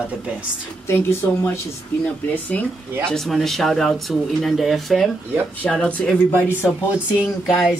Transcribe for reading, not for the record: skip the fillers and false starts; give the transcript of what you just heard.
The best. Thank you so much. It's been a blessing. Yeah. Just want to shout out to Inanda FM. Yep. Shout out to everybody supporting, guys.